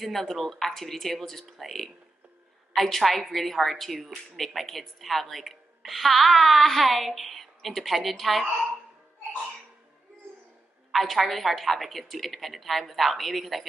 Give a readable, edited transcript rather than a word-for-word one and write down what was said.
In the little activity table just playing. I try really hard to make my kids have like, hi, independent time. I try really hard to have my kids do independent time without me because I feel